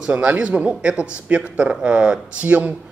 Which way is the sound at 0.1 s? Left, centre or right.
Right.